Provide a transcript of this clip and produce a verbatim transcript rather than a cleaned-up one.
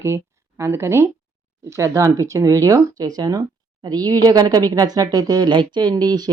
అందుకని చేద్దాం అనిపించింది, వీడియో చేశాను. మరి ఈ వీడియో కనుక మీకు నచ్చినట్టయితే లైక్ చేయండి.